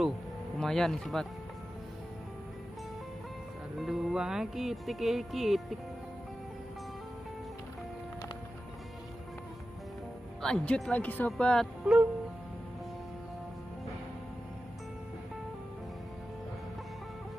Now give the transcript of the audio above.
Lumayan nih sobat. Saluang kitik kitik. Lanjut lagi sobat. Plung.